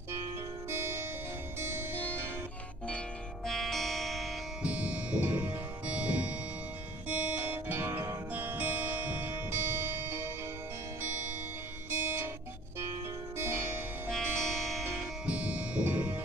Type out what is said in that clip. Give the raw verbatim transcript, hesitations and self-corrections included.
(no speech)